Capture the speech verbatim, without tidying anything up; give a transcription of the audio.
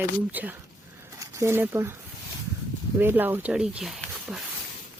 ગુમછા, જેને પણ વેલાઓ ચડી ગયા ઉપર.